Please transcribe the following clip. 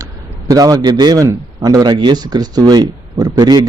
பிதாவாகிய தேவன் ஆண்டவராகிய இயேசு கிறிஸ்துவை ஒரு பெரிய